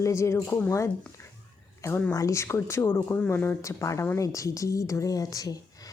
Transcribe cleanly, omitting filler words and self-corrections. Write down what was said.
যেরকম হয় এখন মালিশ করছে ওরকমই মনে হচ্ছে, পাটা মানে ঝিঝি ধরে আছে।